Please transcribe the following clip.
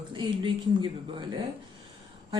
Bakın Eylül, Ekim gibi böyle.